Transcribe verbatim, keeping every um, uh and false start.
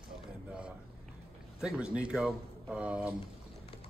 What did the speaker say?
And uh, I think it was Nico. Um,